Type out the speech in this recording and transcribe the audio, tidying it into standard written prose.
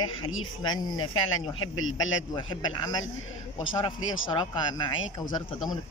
حليف من فعلا يحب البلد ويحب العمل، وشرف لي الشراكة معاه كوزارة التضامن.